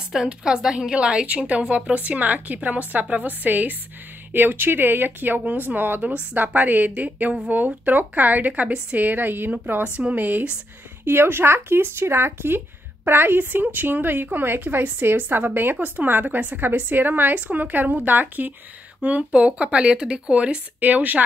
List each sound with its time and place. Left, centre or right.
0.1 s speech: centre